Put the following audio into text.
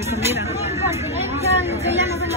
Comida.